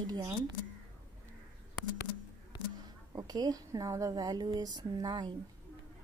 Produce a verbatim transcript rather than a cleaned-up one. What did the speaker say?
Medium. Okay, now the value is nine.